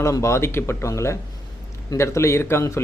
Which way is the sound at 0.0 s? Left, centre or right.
Left.